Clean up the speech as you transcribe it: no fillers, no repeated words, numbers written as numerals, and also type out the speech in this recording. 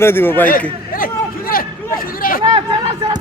দিব বাইকে।